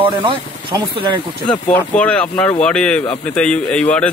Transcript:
ওয়ার্ডে নয়, সমস্ত জায়গায় করছে। পরপর আপনার ওয়ার্ডে, আপনি তো এই ওয়ার্ডে।